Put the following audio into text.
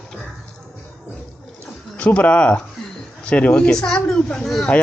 சூப்பரா? சரி, ஓகே. சாப்பிடுங்கப்பா. ஐயா.